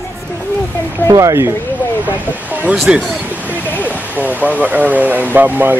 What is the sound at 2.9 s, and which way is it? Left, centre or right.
Speech, right.